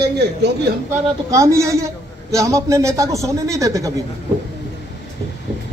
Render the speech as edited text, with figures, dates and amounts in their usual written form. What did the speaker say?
क्योंकि हमारा तो काम ही यही है कि हम अपने नेता को सोने नहीं देते कभी भी।